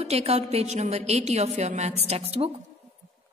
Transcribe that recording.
Take out page number 80 of your maths textbook.